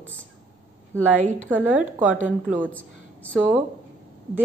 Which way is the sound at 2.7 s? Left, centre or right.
Centre.